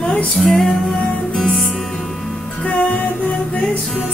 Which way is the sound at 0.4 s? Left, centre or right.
Centre.